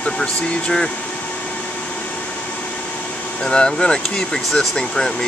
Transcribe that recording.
The procedure, and I'm going to keep existing PrintMe